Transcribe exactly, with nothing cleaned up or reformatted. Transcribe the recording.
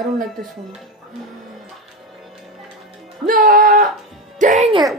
I don't like this one. No! Dang it!